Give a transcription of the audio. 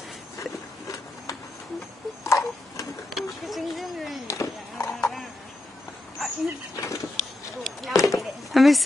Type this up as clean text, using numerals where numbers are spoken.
Let me see.